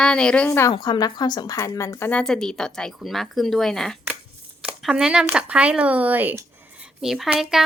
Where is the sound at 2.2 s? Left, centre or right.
Centre.